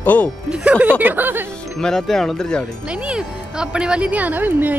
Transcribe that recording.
او میرا دھیان ادھر جا رہیا۔ نہیں نہیں، اپنے والی دھیان آ وی میں۔